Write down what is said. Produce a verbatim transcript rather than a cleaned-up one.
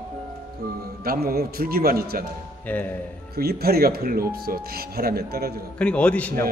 그 나무 줄기만 있잖아요. 예. 그 이파리가 별로 없어. 다 바람에 떨어져. 그러니까 어디시냐고.